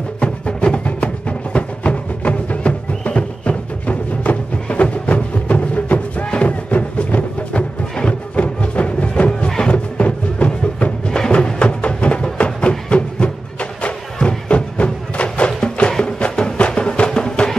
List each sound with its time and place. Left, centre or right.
0.2 s music: left
7.9 s music: left
8.4 s music: left
11.1 s music: centre